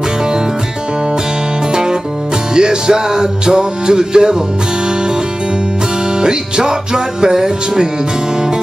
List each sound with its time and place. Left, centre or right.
1.7 s music: right
6.2 s music: right